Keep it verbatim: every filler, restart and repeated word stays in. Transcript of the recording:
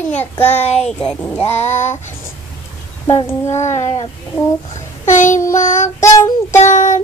Na kay ganda. Pangarap ko ay makamtan.